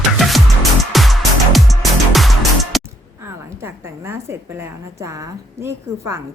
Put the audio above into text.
หลังจากแต่งหน้าเสร็จไปแล้วนะจ๊ะ นี่คือฝั่ง